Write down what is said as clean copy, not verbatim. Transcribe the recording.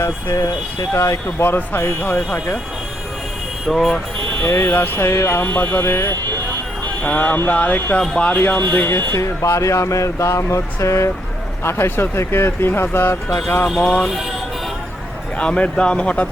আছে, সেটা একটু বড় সাইজ হয়ে থাকে। তো এই রাজশাহীর আম বাজারে আমরা আরেকটা বাড়ি আম দেখেছি। বাড়ি আমের দাম হচ্ছে 2800 থেকে 3000 টাকা মন। আমের দাম হঠাৎ।